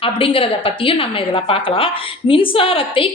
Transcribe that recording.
அப்படிங்கிறத பற்றியும் நம்ம இதில் பார்க்கலாம். மின்சாரத்தை